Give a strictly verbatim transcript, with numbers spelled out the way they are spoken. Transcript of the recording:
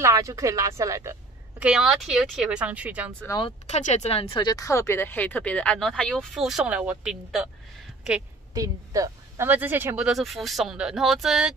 拉就可以拉下来的。OK，然后贴又贴回上去这样子，然后看起来这辆车就特别的黑，特别的暗。然后它又附送了我顶的，OK，顶的。那么这些全部都是附送的。然后这。